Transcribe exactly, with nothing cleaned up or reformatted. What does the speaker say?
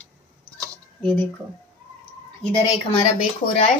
ये देखो इधर एक हमारा बेक हो रहा है।